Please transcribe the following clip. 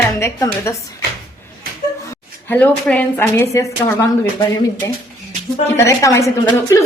আমি দেখতাম যে। হ্যালো ফ্রেন্ডস, আমি এসে আজকে আমার বান্ধবীর বাড়ির মধ্যে। কিতা দেখতাম আইসে তোমরা।